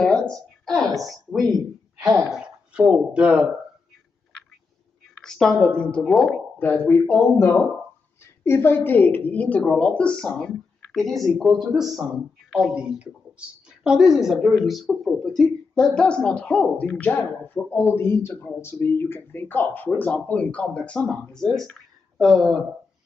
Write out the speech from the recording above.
That as we have for the standard integral that we all know, if I take the integral of the sum, it is equal to the sum of the integrals. Now, this is a very useful property that does not hold in general for all the integrals you can think of. For example, in convex analysis,